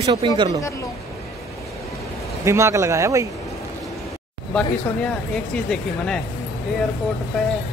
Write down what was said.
Shopping कर लो। दिमाग लगाया भाई। बाकी सोनिया एक चीज़ देखी मैंने एयरपोर्ट पे।